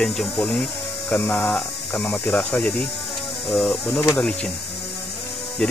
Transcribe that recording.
Jempol ini karena mati rasa, jadi benar-benar licin. Jadi.